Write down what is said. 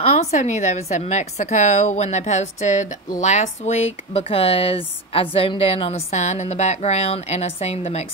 I also knew they was in Mexico when they posted last week because I zoomed in on a sign in the background and I seen the